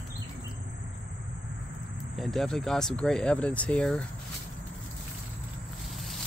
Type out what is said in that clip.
And definitely got some great evidence here.